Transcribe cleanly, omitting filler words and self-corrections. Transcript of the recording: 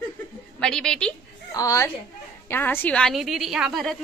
बड़ी बेटी, और यहाँ शिवानी दीदी, यहाँ भरत।